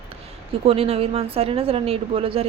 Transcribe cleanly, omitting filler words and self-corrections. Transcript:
की कोणी नवीन माणसं आली ना, जरा नीट बोलत जा.